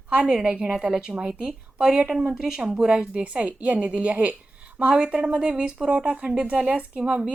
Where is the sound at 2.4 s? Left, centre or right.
Centre.